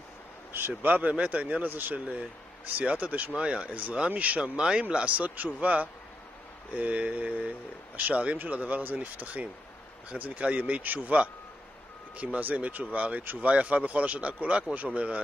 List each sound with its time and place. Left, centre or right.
0.5 s a man's voice: right
4.4 s a man's voice: centre